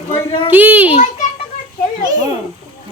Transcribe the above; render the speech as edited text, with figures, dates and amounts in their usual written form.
কি?